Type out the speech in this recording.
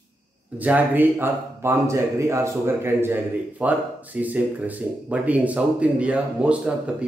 Jaggery or palm jaggery or sugarcane jaggery for sesame crushing. But in South India, most of the people